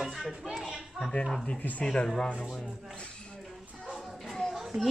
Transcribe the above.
And then if you see that run away.